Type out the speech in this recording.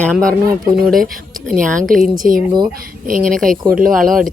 ഞാൻ പറഞ്ഞു അപ്പൂനോട്, ഞാൻ ക്ലീൻ ചെയ്യുമ്പോൾ ഇങ്ങനെ കൈക്കോട്ടിൽ വളം.